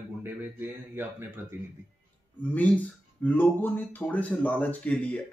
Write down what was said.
गुंडे भेजे हैं या अपने प्रतिनिधि। मीन्स लोगों ने थोड़े से लालच के लिए।